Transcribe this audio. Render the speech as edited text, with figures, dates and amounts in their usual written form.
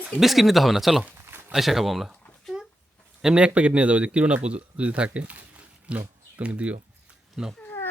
Biscuit নিতে হবে না, চলো আইসা খাবো আমরা। এমনি এক প্যাকেট নিয়ে যাবো, যে কিরণ আপু যদি থাকে। নো, তুমি দিও, নো।